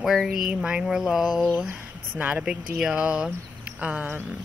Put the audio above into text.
Worry, mine were low. It's not a big deal.